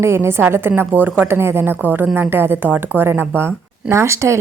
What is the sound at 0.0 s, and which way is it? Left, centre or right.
Speech, right.